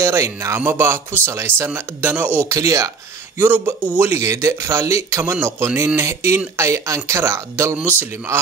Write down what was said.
Dheerayn amaba ku salaysan dana oo keliya. Yurub weligeed raalli kama noqonin in ay Ankara dal Muslim ah.